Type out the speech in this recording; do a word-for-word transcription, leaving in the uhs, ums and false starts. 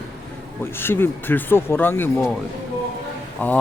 뭐 십이 들소 호랑이 뭐. 아.